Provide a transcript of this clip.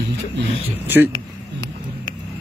Ci.